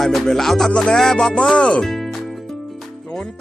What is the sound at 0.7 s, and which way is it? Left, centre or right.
Speech, left.